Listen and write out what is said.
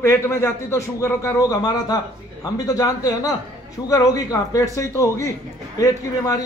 पेट में जाती तो शुगर का रोग हमारा था, हम भी तो जानते हैं ना, शुगर होगी कहाँ, पेट से ही तो होगी, पेट की बीमारी।